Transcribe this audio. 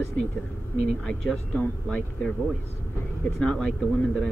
Listening to them, meaning I just don't like their voice. It's not like the women that I